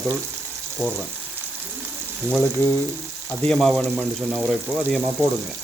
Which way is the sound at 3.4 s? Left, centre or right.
Centre.